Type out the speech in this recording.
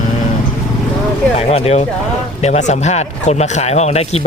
ขายก่อน เดี๋ยวมาสัมภาษณ์คนมาขายพ่องได้กี่